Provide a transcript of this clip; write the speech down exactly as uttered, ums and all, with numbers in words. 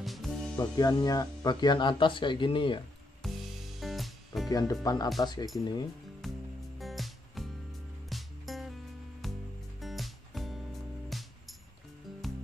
Bagiannya, bagian atas kayak gini ya. Bagian depan atas kayak gini.